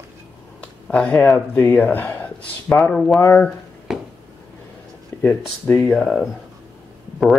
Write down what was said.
I have the SpiderWire. It's the